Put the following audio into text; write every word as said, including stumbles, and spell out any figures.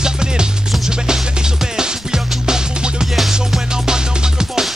Happening. Social behavior is the best. So we are to go forward, oh yeah. So when I'm on the microphone.